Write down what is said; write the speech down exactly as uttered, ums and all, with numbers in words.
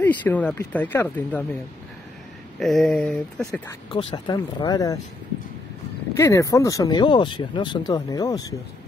Hicieron una pista de karting también. Eh, todas estas cosas tan raras que en el fondo son negocios, ¿no? Son todos negocios.